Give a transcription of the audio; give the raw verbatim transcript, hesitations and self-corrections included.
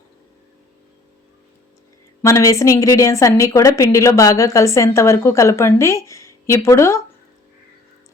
మనం వేసిన ఇంగ్రీడియంట్స్ అన్నీ కూడా పిండిలో బాగా కలిసేంత వరకు కలపండి. ఇప్పుడు.